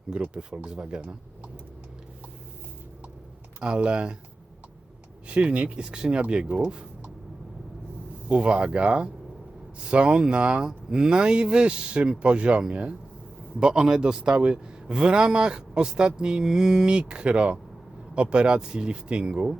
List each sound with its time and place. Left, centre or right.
0.1 s speech: centre
3.6 s speech: right
5.3 s speech: right
8.3 s a man's voice: right